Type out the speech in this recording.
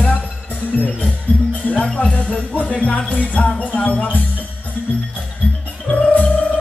ครับ แล้วก็จะถึงผู้จัดการปรีชาของเราครับ